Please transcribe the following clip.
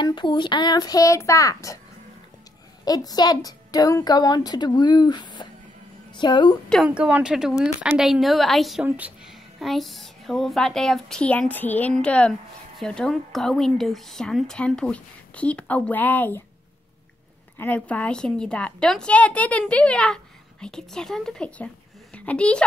Temples, and I've heard that it said don't go onto the roof. So don't go onto the roof, and I know I saw that they have TNT in them. So don't go in those sand temples. Keep away. And I'm advising you that. Don't say I didn't do that. Like it said on the picture. And these